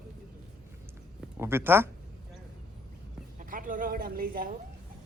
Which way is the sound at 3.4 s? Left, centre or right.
Right.